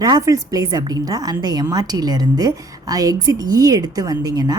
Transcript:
Raffles place அப்படின்ற அந்த எம்ஆர்டியிலேருந்து exit இ எடுத்து வந்தீங்கன்னா.